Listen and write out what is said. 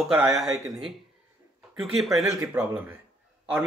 होकर आया है कि नहीं, क्योंकि ये पैनल की प्रॉब्लम है। और।